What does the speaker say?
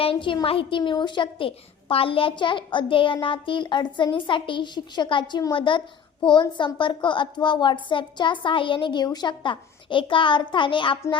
विषयांची माहिती मिळू शकते. पाल्याच्या अध्ययनातील अडचणीसाठी शिक्षकाची मदत फोन संपर्क अथवा व्हॉट्सॲपच्या सहाय्याने घेऊ शकता. एका अर्थाने आपणास.